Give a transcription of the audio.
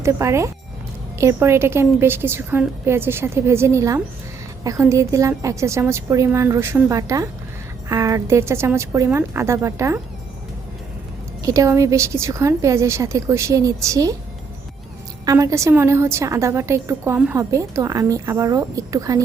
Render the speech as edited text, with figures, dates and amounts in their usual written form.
হতে পারে। এরপর এটাকে আমি বেশ কিছুক্ষণ পেঁয়াজের সাথে ভেজে নিলাম। এখন দিয়ে দিলাম 1 চা চামচ পরিমাণ রসুন বাটা আর 1.5 চা চামচ পরিমাণ আদা বাটা। এটাও আমি বেশ কিছুক্ষণ পেঁয়াজের সাথে কষিয়ে নিচ্ছি। আমার কাছে মনে হচ্ছে আদা বাটা একটু কম হবে, তো আমি আবারও একটুখানি।